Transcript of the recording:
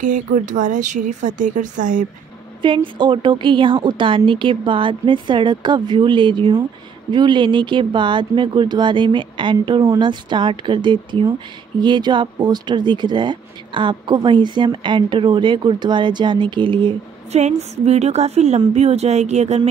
के gurdwara Shri Fatehgarh Sahib. Friends, auto के यहाँ उतारने के बाद मैं सड़क का व्यू ले रही हूँ। व्यू लेने के बाद मैं गुरुद्वारे में एंटर होना स्टार्ट कर देती हूँ। ये जो आप पोस्टर दिख रहा है आपको, वहीं से हम एंटर हो रहे हैं गुरुद्वारा जाने के लिए। फ्रेंड्स, वीडियो काफ़ी लंबी हो जाएगी अगर मैं।